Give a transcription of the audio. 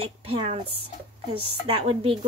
pants, because that would be